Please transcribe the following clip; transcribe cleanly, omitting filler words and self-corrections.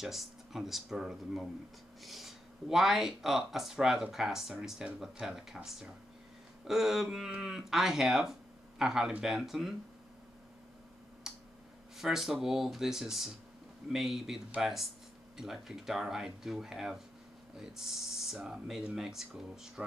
Just on the spur of the moment. Why a Stratocaster instead of a Telecaster? I have a Harley Benton. First of all, this is maybe the best electric guitar I do have. It's made in Mexico.